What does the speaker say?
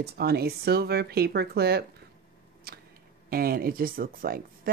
It's on a silver paper clip, and it just looks like